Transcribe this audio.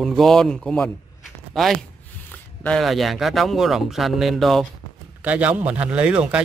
Gold của mình. Đây, đây là dàn cá trống của rồng xanh Indo. Cá giống mình thanh lý luôn, cá.